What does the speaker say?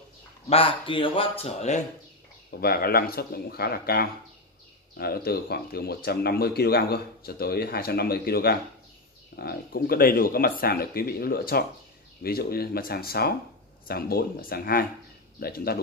3 kW trở lên và cái năng suất nó cũng khá là cao, từ khoảng từ 150 kg cơ cho tới 250 kg. Cũng có đầy đủ các mặt sàng để quý vị lựa chọn, ví dụ như mặt sàng 6, sàng 4 và sàng 2 để chúng ta.